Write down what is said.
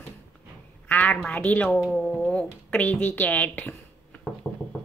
Armadillo, crazy cat.